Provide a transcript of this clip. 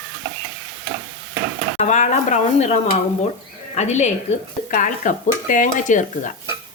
സവാള ബ്രൗൺ നിറമാകുമ്പോൾ അതിലേക്ക് 1/4 കപ്പ് തേങ്ങ ചേർക്കുക.